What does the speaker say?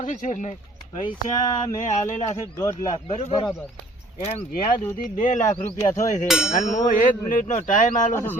શેઠ ને. પૈસા મેં આલેલા છે 1.5 લાખ, બરોબર? બરાબર. એમ વ્યાજ સુધી 2 લાખ રૂપિયા થાય છે અને હું 1 મિનિટનો ટાઈમ આલું છું.